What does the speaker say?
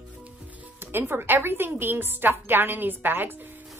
And from everything being stuffed down in these bags,